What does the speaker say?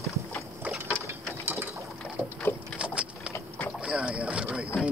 Yeah, right. I